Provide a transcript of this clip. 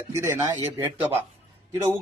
तिथे ना हे भेटतं बा तिथं.